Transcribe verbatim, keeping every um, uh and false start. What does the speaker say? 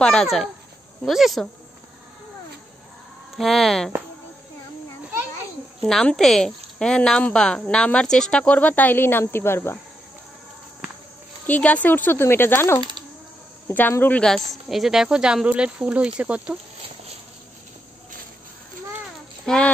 পারা যায়, বুঝেছো? হ্যাঁ, নামতে, হ্যাঁ নামবা, নামার চেষ্টা করবা, তাইলেই নামতে পারবা। কি গাছে উঠছো তুমি এটা জানো? জামরুল গাছ। এই যে দেখো জামরুলের ফুল হইছে কত। হ্যাঁ।